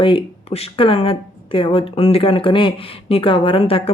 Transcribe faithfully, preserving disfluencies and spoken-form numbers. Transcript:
పుష్కలంగా ఉంది కనుకనే నీకు ఆ వరం దక్క.